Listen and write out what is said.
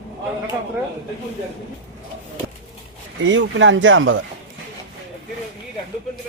ഈ ഉപ്പിന് 5.50.